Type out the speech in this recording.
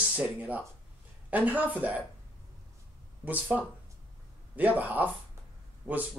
Setting it up. And half of that was fun. The other half was